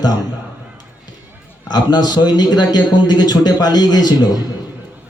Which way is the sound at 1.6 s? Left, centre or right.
Left.